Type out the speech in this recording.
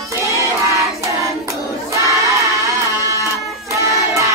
Sehat sentosa.